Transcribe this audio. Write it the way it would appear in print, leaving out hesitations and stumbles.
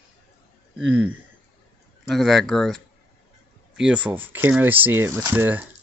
Look at that growth. Beautiful. Can't really see it with the